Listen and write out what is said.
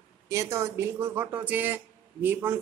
એ તો બિલકુલ ખોટું છે, બી પણ.